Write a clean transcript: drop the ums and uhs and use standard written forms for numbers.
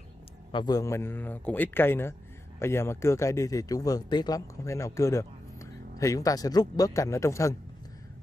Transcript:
Mà vườn mình cũng ít cây nữa, bây giờ mà cưa cây đi thì chủ vườn tiếc lắm, không thể nào cưa được. Thì chúng ta sẽ rút bớt cành ở trong thân.